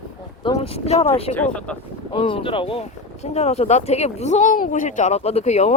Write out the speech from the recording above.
너무 친절하시고. 재밌었다. 어. 친절하고. 친절하셔. 나 되게 무서운 곳일 줄 알았거든. 그 영화.